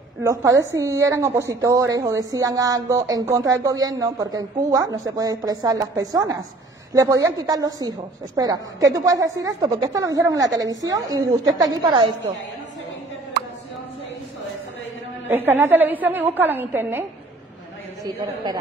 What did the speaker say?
Los padres si eran opositores o decían algo en contra del gobierno, porque en Cuba no se puede expresar las personas. Le podían quitar los hijos. Espera, ¿qué tú puedes decir esto? Porque esto lo dijeron en la televisión y usted está aquí para esto. Yo no sé qué interpretación se hizo de eso que dijeron en la Está en la televisión y búscalo en internet. Sí, pero espera.